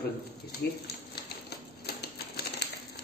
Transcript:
Sige.